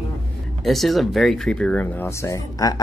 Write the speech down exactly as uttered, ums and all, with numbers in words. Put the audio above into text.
This is a very creepy room, though, I'll say. I,